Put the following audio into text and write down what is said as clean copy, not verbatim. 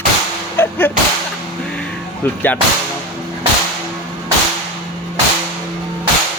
สุดจัด